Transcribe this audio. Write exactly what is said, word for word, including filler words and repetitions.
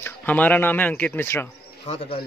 हमारा नाम है अंकित मिश्रा। हाँ।